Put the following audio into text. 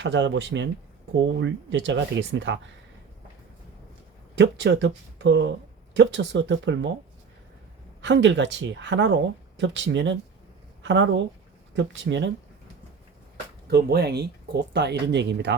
찾아보시면 고울 여자가 되겠습니다. 겹쳐서 덮을 모, 한결같이 하나로 겹치면은 그 모양이 곱다 이런 얘기입니다.